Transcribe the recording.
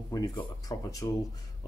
When you've got a proper tool.